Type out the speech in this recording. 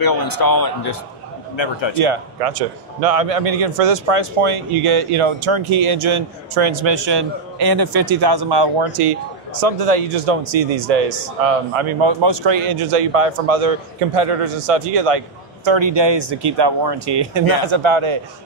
Will install it and just never touch it. Yeah, gotcha. No, I mean, again, for this price point, you get, you know, turnkey engine, transmission, and a 50,000 mile warranty, something that you just don't see these days. I mean, most crate engines that you buy from other competitors and stuff, you get like 30 days to keep that warranty, and that's about it.